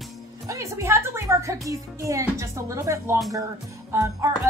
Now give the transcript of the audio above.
Okay, so we had to leave our cookies in just a little bit longer. Our